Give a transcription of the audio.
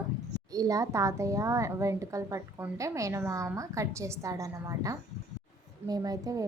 ఇలా తాతయ్య వెంట్రుకలు పట్టుకుంటే మేనమామ కట్ చేస్తాడనమాట. మేమైతే.